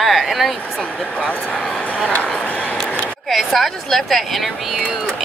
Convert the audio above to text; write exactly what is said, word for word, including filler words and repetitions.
And I need to put some lip gloss on. Hold on. Okay, so I just left that interview.